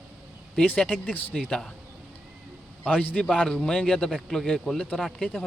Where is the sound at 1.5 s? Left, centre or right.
Centre.